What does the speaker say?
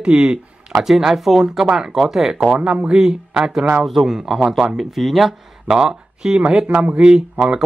Thì ở trên iPhone các bạn có thể có 5 GB iCloud dùng hoàn toàn miễn phí nhá. Đó, khi mà hết 5 GB hoặc là các